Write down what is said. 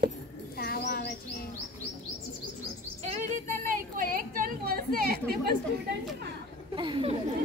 તાવ આવે છે. એવી રીતે નહીં, કોઈ એક જણ બોલશે તે પણ સ્ટુડન્ટમાં.